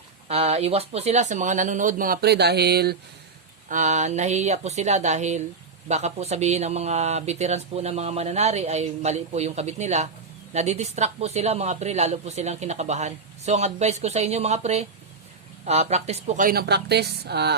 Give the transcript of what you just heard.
Iwas po sila sa mga nanonood, mga pre, dahil nahihiya po sila dahil baka po sabihin ng mga veterans po ng mga mananari ay mali po yung kabit nila. Nadidistract po sila, mga pre, lalo po silang kinakabahan. So ang advice ko sa inyo, mga pre, practice po kayo ng practice.